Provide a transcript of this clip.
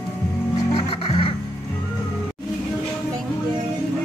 Thank you.